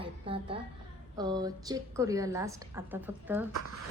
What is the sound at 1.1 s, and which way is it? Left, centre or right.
A woman's voice, centre.